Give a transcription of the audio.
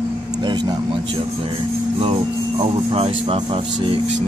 There's not much up there. A little overpriced 5.56.